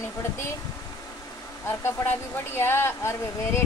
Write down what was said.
नहीं पड़ती। और कपड़ा भी बढ़िया और बेबे रेट।